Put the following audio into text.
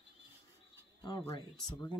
All right, so we're going